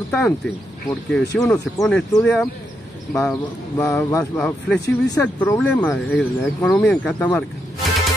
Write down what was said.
Importante, porque si uno se pone a estudiar, va a flexibilizar el problema de la economía en Catamarca.